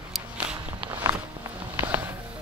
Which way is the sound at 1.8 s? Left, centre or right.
Centre.